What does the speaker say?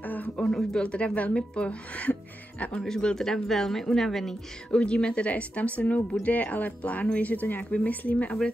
On už byl teda velmi unavený. Uvidíme teda, jestli tam se mnou bude, ale plánuji, že to nějak vymyslíme a bude.